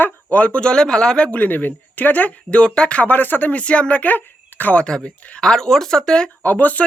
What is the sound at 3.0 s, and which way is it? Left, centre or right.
Speech, left.